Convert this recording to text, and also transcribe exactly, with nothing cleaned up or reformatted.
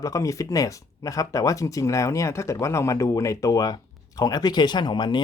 แล้วก็มีฟิตเนสนะครับ แต่ว่าจริง ๆ แล้วเนี่ยถ้าเกิดว่าเรามาดูในตัวของแอปพลิเคชันของมันเนี่ย